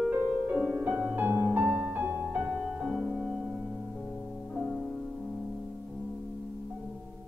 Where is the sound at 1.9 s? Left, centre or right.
Right.